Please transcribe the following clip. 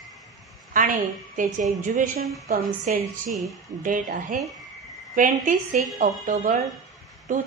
आणि त्याचे एक्झिबिशन कम सेलची डेट आहे 26 October.